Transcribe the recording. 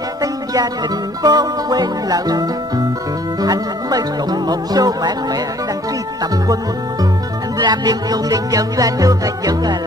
Thấy gia đình có quê lợi, anh mới cùng một số bạn bè đăng ký tập quân. Anh ra biên cương đi dẫn ra nước, dẫn ra.